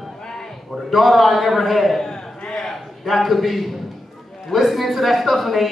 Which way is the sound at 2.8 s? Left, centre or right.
Centre.